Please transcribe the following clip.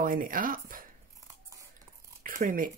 Line it up, trim it.